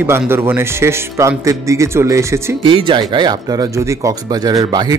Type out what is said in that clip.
বান্দরবনের শেষ প্রান্তের দিকে চলে এসেছি। এই জায়গায় আপনারা যদি কক্সবাজারের বাহির